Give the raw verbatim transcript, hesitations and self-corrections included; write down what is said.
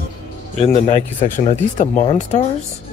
In the Nike section, are these the Monstars?